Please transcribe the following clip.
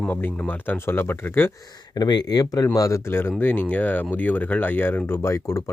அப்படிங்கிற மாதிரி தான் சொல்லப்பட்டிருக்கு. எனவே ஏப்ரல் மாதத்திலிருந்து நீங்கள் முதியவர்கள் 5000 ரூபாய் கொடுப்ப.